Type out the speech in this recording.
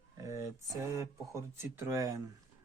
Це, походу, Citroen.